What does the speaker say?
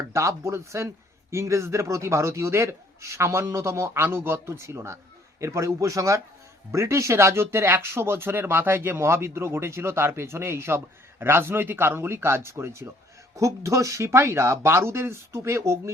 ডাব বলেছেন, ইংরেজদের প্রতি ভারতীয়দের সামান্যতম আনুগত্য ছিল না। এরপরে উপসংহার, ব্রিটিশ রাজত্বের 100 বছরের মাথায় যে মহাবিদ্রোহ ঘটেছিল তার পেছনে এইসব রাজনৈতিক কারণগুলি কাজ করেছিল। ক্ষুব্ধ সিপাহীরা বারুদের স্তূপে অগ্নি।